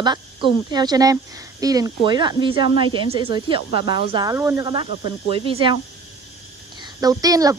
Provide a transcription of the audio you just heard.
Bác cùng theo chân em đi đến cuối đoạn video hôm nay thì em sẽ giới thiệu và báo giá luôn cho các bác ở phần cuối video. Đầu tiên là.